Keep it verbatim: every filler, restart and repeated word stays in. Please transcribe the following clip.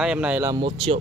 Em này là một triệu.